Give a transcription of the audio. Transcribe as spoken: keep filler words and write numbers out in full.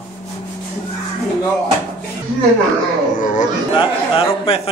Dar, dar un beso.